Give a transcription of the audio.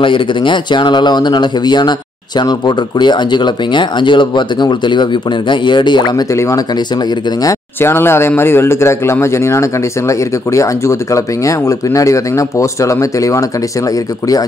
இருக்குதுங்க. சேனலெல்லாம் வந்து நல்லா ஹெவியான சேனல் போட்டிருக்கக்கூடிய 5 கலப்பைங்க. 5 கலப்பு பார்த்துக்க உங்களுக்கு தெளிவாக வியூ பண்ணியிருக்கேன். ஏடு எல்லாமே தெளிவான கண்டிஷனில் இருக்குதுங்க. சேனலில் அதே மாதிரி வெல்டு கிராக் இல்லாமல் ஜெனினான கண்டிஷனில் இருக்கக்கூடிய 5 கொத்து கலப்பைங்க. உங்களுக்கு பின்னாடி பார்த்தீங்கன்னா போஸ்ட் எல்லாமே தெளிவான கண்டிஷனில் இருக்கக்கூடிய.